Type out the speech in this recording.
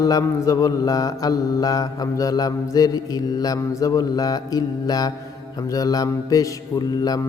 লাম জবর লা আল্লাহ, হামজা লাম জের ইল্লাম জবর লা ইল্লা, হামজা লাম পেশ উল্লাম।